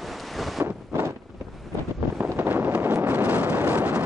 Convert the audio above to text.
(no speech)